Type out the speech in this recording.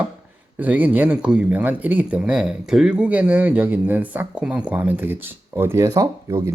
그래서 여긴 얘는 그 유명한 1이기 때문에 결국에는 여기 있는 사코만 구하면 되겠지. 어디에서? 여기.